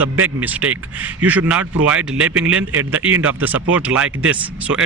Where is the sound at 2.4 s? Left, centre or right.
Right.